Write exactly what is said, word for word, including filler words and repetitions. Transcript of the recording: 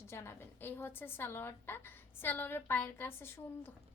জানাবেন। এই হচ্ছে সালোয়ারটা, সালোয়ারের পায়ের কাছে সুন্দর।